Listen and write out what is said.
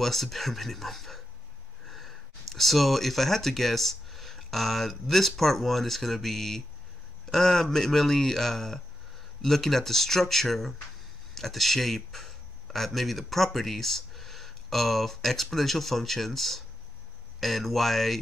Was the bare minimum. So if I had to guess, this part one is going to be mainly looking at the structure, at the shape, at maybe the properties of exponential functions and why